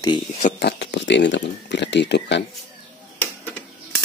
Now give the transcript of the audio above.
Di start seperti ini teman, bila dihidupkan.